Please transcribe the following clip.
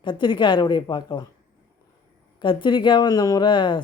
கத்திரிக்காய் அறுவடையை பார்க்கலாம். கத்திரிக்காயும் இந்த முறை.